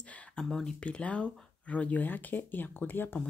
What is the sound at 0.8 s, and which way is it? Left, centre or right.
Speech, left.